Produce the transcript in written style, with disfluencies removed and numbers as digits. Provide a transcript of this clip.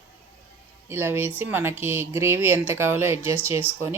ఇలా వేసి మనకి గ్రేవీ ఎంత కావాలో అడ్జస్ట్ చేసుకొని.